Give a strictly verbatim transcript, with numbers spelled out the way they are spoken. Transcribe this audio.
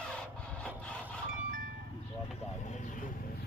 เพราะว่าพี่บ่าวยังไม่มีลูกเลย